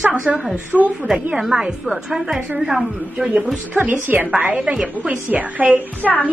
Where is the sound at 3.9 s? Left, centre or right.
Right.